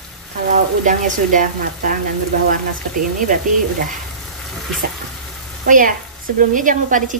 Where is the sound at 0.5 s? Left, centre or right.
Right.